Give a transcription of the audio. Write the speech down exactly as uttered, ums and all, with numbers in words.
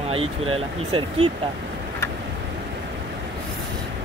Ahí, churela. Y cerquita.